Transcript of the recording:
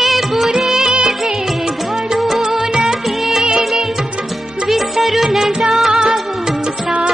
बुरे जे घडून गेले, विसरून जाऊ.